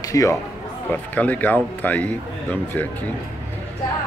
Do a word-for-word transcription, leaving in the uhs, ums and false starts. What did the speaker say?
Aqui, ó, pra ficar legal, tá aí, vamos ver aqui.